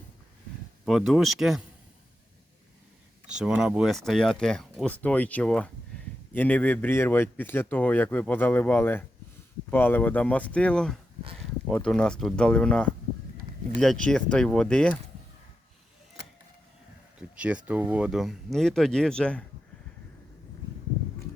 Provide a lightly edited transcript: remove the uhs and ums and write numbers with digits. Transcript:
Подушки, що вона буде стояти устойчиво і не вібрірувати після того, як ви позаливали паливо да мастило. От у нас тут заливна для чистої води. Тут чисту воду. І тоді вже.